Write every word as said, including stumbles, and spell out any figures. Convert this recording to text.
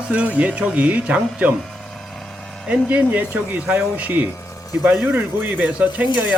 예초기 장점. 엔진 예초기 사용 시 휘발유를 구입해서 챙겨야